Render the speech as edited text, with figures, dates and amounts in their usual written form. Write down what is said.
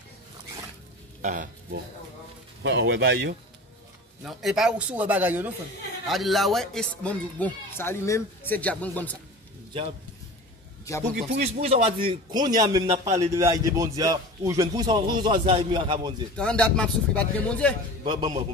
Ah, bon. Ou wè bagay yo? Non, e pa ou si w wè bagay yo non, frè m. A di la wè, e bon, m di w, bon, sa li menm, se dyab mwen k ban m sa. Dyab. Dyab mwen k ban m sa. Poukisa w pa di, kounye a menm n ap pale de bagay de Bondye a, ou jwenn, poukisa w pa di sa e mirak a Bondye? Tan dat m ap soufri pa t gen Bondye. Ban mwen.